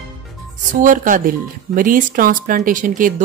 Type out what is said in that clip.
सुअर का दिल मरीज ट्रांसप्लांटेशन के